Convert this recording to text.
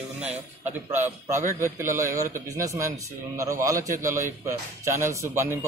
ఉన్నాయో అది ప్రైవేట్ వ్యక్తులలో ఎవరైతే బిజినెస్ మ్యాన్స్ ఉన్నారో వాళ్ళ చేతులలో ఈ ఛానల్స్ బంధింప.